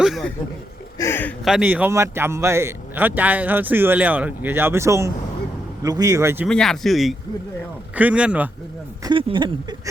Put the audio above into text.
คันนี้เขามัดจำไว้ เขาจ่ายเขาซื้อไว้แล้วเดี๋ยวจะเอาไปส่ง ลูกพี่ข่อยชิไม่ญาติซื้ออีก ขึ้นเลยเฮา คืนเงินวะ ขึ้นเงิน คืนเงิน